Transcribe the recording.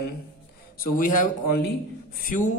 So we have only few